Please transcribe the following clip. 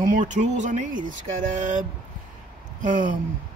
No more tools I need. It's got a